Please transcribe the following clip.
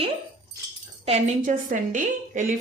10 inches అండి.